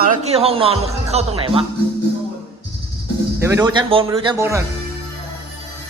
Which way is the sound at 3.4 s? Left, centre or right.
Centre.